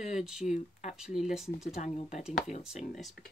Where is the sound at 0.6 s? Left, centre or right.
Left.